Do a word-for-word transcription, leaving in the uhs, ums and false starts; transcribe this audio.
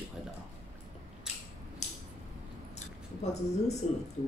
喜欢的啊。包子肉是蛮多。